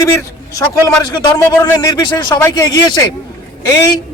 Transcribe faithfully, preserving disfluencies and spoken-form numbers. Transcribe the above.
পৃথিবীর সকল মানুষকে ধর্মবর্ণের নির্বিশেষে সবাইকে এগিয়ে এসে এই।